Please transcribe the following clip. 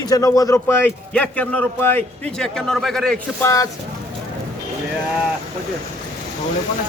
390 रुपये, 91 रुपये, 391 रुपये करे 105.